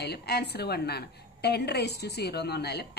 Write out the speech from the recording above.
Answer 1 ആണ്. 10 raise to 0 എന്ന് പറഞ്ഞാലും.